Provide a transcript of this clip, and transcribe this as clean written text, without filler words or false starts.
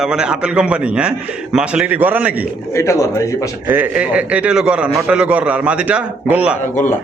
মানে apple company. হ্যাঁ, martial একটি গড়া নাকি? এটা গররা, এই যে পাশে। এটা হলো গররা, নটা হলো গররা, আর মাদিটা গোল্লা। গোল্লা।